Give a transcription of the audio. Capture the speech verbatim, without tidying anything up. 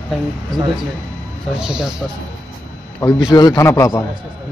Time अभी देखिए साढ़े छः के आसपास। अभी विश्वविद्यालय थाना पर आप आए हैं।